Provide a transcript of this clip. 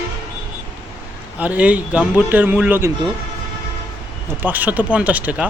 আর এই গামবুটের মূল্য কিন্তু 550 টাকা।